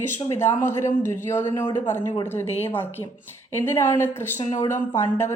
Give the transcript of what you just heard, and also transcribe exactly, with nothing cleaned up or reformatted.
ഭീഷ്മ പിതാമഹരും ദുര്യോധനോട് പറഞ്ഞു കൊടുത്തു ഇതേ വാക്യം. എന്തിനാണ് കൃഷ്ണനോടും പാണ്ഡവ